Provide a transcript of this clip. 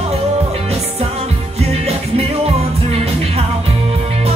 This time you left me wondering how.